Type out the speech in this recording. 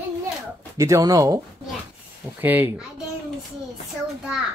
No. You don't know? Yes. Okay. I didn't see it so dark.